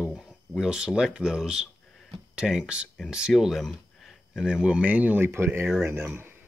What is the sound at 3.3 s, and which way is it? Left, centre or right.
Speech, centre.